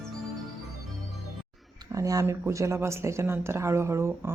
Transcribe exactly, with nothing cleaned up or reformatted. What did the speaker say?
आणि आम्ही पूजेला बसल्याच्या नंतर हळूहळू.